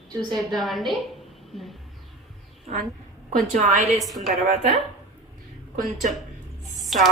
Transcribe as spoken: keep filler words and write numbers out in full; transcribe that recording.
చూసేద్దామండి. కొంచెం ఆయిల్ వేసుకున్న తర్వాత కొంచెం.